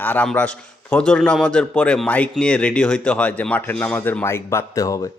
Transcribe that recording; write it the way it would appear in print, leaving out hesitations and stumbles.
আর আমরা ফজর নামাজের পরে মাইক নিয়ে রেডি হইতে হয় যে মাঠের নামাজের মাইক বাঁধতে হবে।